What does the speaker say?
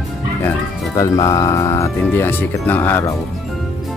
Yan, total matindi ang sikat ng araw.